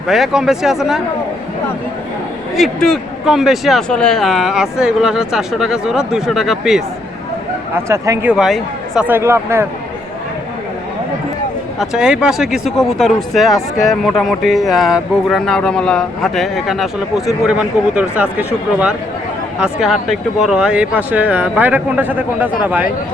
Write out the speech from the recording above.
ভাইয়া কম বেশি আছে না? একটু কম বেশি আসলে আছে। এগুলো আসলে 400 টাকা জোড়া, 200 টাকা পিস। আচ্ছা, thank you ভাই। চাচা, এগুলো আপনার? আচ্ছা, এই পাশে কিছু কবুতর উঠছে আজকে মোটামুটি বগুড়ার নাউরামালা হাটে। এখানে আসলে প্রচুর পরিমাণ কবুতর উঠছে। আজকে শুক্রবার, আজকে হাটটা একটু বড় হয়। এই পাশে ভাইটা কোনটার সাথে কোনটা জোড়া ভাই?